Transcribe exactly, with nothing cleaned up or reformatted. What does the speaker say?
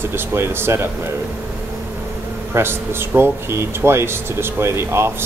To display the setup mode. Press the scroll key twice to display the off.